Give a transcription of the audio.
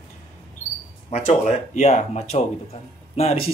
Maco lah ya. Iya, maco gitu kan. Nah, di